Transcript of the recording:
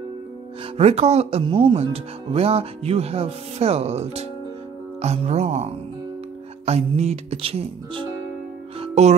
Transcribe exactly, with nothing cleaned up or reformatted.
Recall a moment where you have felt, I'm wrong, I need a change. Or